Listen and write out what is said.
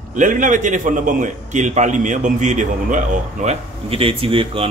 Lè l vin avèk telefòn nan ban mwen, ke l pa limen an, ban m vire devan pou nou wè. Oh, nou wè? M kite retire ekran.